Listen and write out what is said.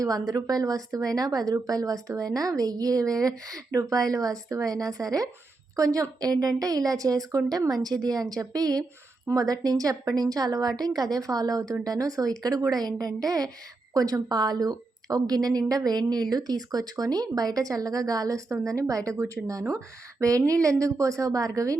రూ. 100 వస్తువైనా, రూ. 10 వస్తువైనా, 1000 రూపాయల వస్తువైనా సరే కొంచెం ఏంటంటే ఇలా చేసుకుంటే మంచిది అని చెప్పి మొదటి నుంచి ఎప్పటినుంచో అలవాటు, ఇంక అదే ఫాలో అవుతుంటాను. సో, ఇక్కడ కూడా ఏంటంటే కొంచెం పాలు, ఒక గిన్నె నిండా వేడి నీళ్ళు తీసుకొచ్చుకొని బయట చల్లగా గాలొస్తుందని బయట కూర్చున్నాను. వేడి నీళ్ళు ఎందుకు పోసావు భార్గవి?